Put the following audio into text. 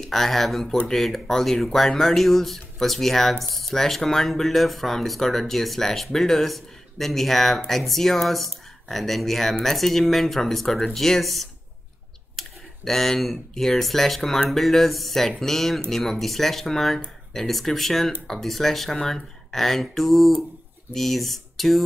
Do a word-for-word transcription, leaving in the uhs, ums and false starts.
I have imported all the required modules. First we have slash command builder from discord dot J S slash builders. Then we have Axios, and then we have message embed from discord dot J S. Then here slash command builders, set name, name of the slash command, the description of the slash command, and two these two.